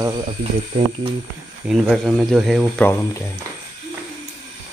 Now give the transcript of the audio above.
अभी देखते हैं कि इन्वर्टर में जो है वो प्रॉब्लम क्या है।